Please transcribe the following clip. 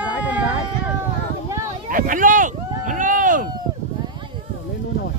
Mạnh luôn, mạnh luôn. Lên luôn rồi.